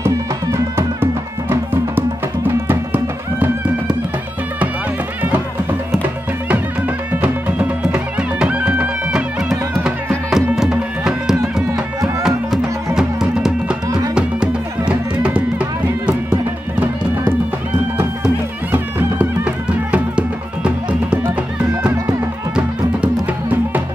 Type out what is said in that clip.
(no speech)